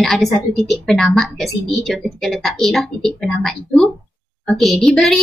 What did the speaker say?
Ada satu titik penamat kat sini. Contoh kita letak A lah titik penamat itu. Okey, diberi